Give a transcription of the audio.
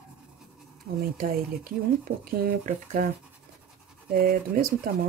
Aumentar ele aqui um pouquinho pra ficar do mesmo tamanho.